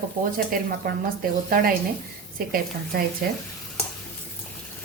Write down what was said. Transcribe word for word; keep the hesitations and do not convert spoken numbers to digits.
ઓછા તેલમાં પણ મસ્ત એવો તળાઈને શેકાઈ પણ જાય છે.